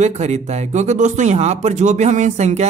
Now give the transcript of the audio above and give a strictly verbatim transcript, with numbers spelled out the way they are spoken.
खरीदता है। क्योंकि दोस्तों यहाँ पर जो भी हम इन संख्या।